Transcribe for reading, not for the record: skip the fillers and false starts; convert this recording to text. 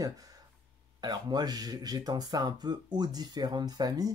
Alors moi, j'étends ça un peu aux différentes familles.